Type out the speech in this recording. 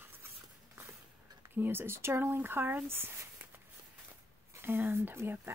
You can use as journaling cards. And we have that.